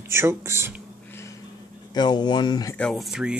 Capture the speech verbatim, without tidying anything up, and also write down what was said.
Chokes, L one, L three.